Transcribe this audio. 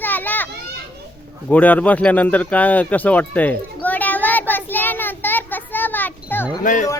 झाला. घोड्यावर बसल्यानंतर काय कसं वाटतंय? घोड्यावर बसल्यानंतर कसं वाटतं? नाही.